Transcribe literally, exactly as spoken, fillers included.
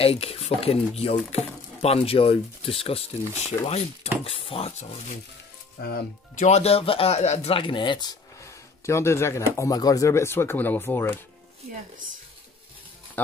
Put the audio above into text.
Egg fucking yolk, banjo, disgusting shit. Why are dogs farts horrible? Um, do you want to do uh, uh, Dragonette? Do you want to do Dragonette? Oh my god, is there a bit of sweat coming on my forehead? Yes.